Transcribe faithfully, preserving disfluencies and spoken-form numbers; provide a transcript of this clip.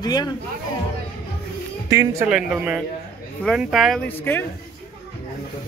दिया तीन सिलेंडर में। फ्रंट टायर इसके।